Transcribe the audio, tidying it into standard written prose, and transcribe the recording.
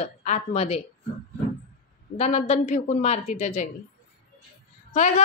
आतमध्ये दनादन फेकून मारती त्याच्यानी. होय ग.